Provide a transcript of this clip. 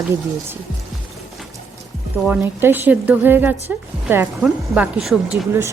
আগে দিয়েছি। তো অনেকটাই সেদ্ধ হয়ে গেছে। তো এখন বাকি সবজিগুলো।